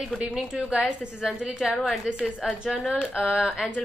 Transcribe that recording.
Good evening to you guys. This is Anjali Tarot and this is a general angel.